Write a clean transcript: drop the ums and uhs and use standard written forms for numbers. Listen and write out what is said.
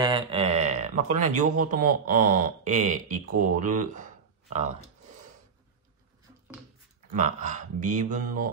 まあ、これね、両方とも、A イコール、まあ、B 分の